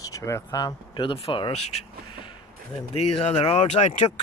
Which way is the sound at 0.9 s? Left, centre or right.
Left.